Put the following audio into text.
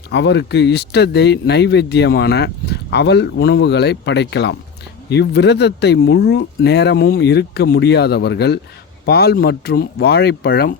அவருக்கு இஷ்ட நைவேத்தியமான அவல் உணவுகளை படைக்கலாம். இவ்விரதத்தை முழு நேரமும் இருக்க முடியாதவர்கள் பால் மற்றும் வாழைப்பழம்.